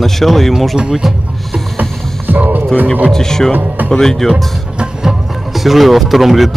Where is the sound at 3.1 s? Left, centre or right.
Centre.